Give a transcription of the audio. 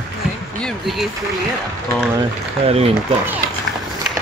Nej, ljudisolerat. Ja, nej, det är det ju inte.